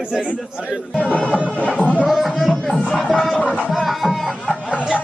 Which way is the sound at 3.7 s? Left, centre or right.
Centre.